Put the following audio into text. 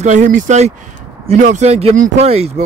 Gonna hear me say, you know what I'm saying? Give him praise. But